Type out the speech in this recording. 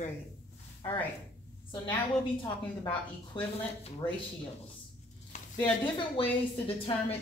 Great. All right. So now we'll be talking about equivalent ratios. There are different ways to determine